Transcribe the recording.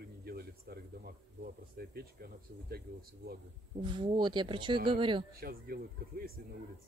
Не делали в старых домах. Была простая печка, она все вытягивала всю влагу. Вот, я про что и говорю. Сейчас делают котлы, если на улице.